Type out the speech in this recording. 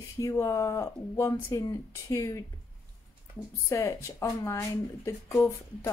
If you are wanting to search online, the gov.